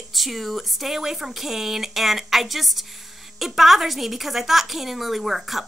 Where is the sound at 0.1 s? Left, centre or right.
Centre.